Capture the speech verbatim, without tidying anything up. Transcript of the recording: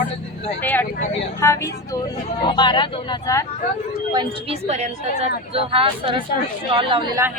ते अठ्ठावीस दोन बारा दोन हजार पंचवीसपर्यंतचा जो हा सरस स्टॉल लावलेला आहे.